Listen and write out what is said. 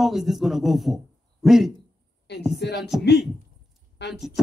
Long is this going to go for? Read it. And he said unto me, unto